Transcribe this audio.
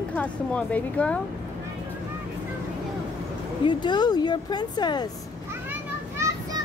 Costume on, baby girl. You do. You're a princess. I have no costume.